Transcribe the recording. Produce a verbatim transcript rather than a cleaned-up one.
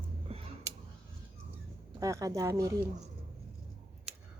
Makakadami rin.